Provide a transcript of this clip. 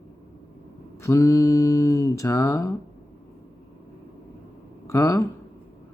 분자가.